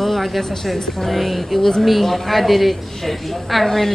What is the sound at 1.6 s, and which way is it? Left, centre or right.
A woman's voice, centre.